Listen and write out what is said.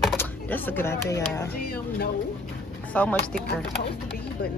That's a good idea, y'all. No. So much thicker. Supposed to be, but.